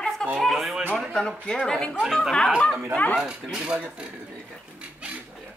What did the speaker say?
No, ahorita no quiero. ¿De ninguno? ¿Agua? Está mirando, te.